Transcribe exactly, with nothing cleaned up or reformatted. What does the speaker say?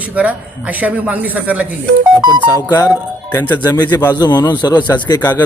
करा, अशी आम्ही मागणी सरकारला केली आहे. आपण सावकार त्यांच्या जमेची बाजू म्हणून सर्व शासकीय कागद.